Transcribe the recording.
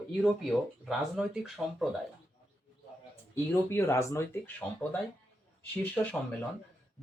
ইউরোপীয় রাজনৈতিক সম্প্রদায়, ইউরোপীয় রাজনৈতিক সম্প্রদায় শীর্ষ সম্মেলন।